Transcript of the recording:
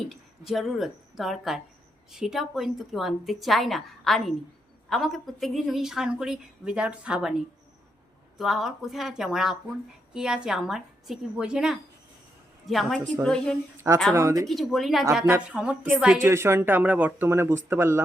জরুরত দরকার, সেটাও পর্যন্ত কেউ আনতে চায় না, আনিনি। আমাকে প্রত্যেকদিন আমি স্নান করি উইদাউট সাবানে। তো আমার কোথায় আছে আমার আপন, কে আছে আমার, সে কি বোঝে না যে আমার কি প্রয়োজন? এমন তো কিছু বলি না যা তার সামর্থ্যের বাইরে। সিচুয়েশনটা আমরা বর্তমানে বুঝতে পারলাম।